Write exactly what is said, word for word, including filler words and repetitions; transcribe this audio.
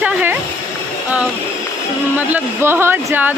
है, आ, मतलब बहुत ज़्यादा।